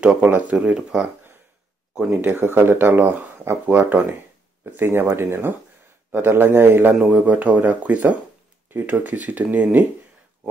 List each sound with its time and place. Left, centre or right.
0.0 s speech: centre
2.2 s speech: right